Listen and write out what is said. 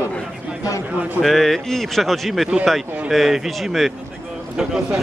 I przechodzimy tutaj, widzimy.